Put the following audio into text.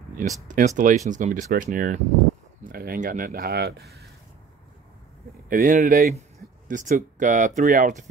Installation is going to be discretionary. I ain't got nothing to hide. At the end of the day, this took 3 hours to